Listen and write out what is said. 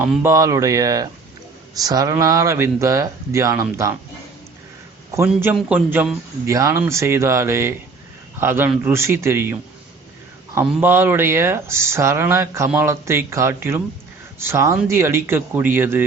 அம்பாளுடைய சரணாரவிந்த தியானம்தான். கொஞ்சம் கொஞ்சம் தியானம் செய்தாலே அதன் ருசி தெரியும். அம்பாளுடைய சரண கமலத்தை காட்டிலும் சாந்தி அளிக்கக்கூடியது.